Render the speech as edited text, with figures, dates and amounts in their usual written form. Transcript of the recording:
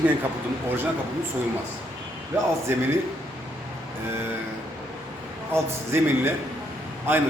Kaputun, orijinal kaputun soyulmaz. Ve alt zemini alt zeminle aynı.